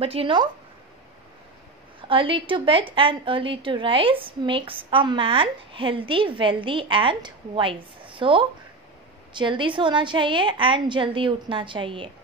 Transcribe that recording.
But you know, early to bed and early to rise makes a man healthy, wealthy and wise. So जल्दी सोना चाहिए and जल्दी उठना चाहिए.